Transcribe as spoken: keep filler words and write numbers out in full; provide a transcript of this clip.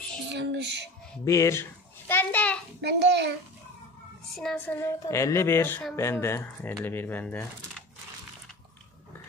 Yüz yirmi bir. Bir. Ben de. Ben de. Sinan sen orada. elli bir bende. elli bir bende.